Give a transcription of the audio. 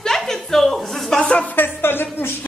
Bleibt jetzt so. Das ist wasserfester Lippenstift.